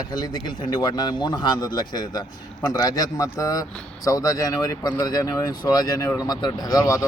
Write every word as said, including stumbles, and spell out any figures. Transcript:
खाली देखील थंडी वाढणार आहे, म्हणून हा अंदाज लक्षात येतात. पण राज्यात मात्र चौदा जानेवारी, पंधरा जानेवारी, सोळा जानेवारीला मात्र ढगाळ वातावरण.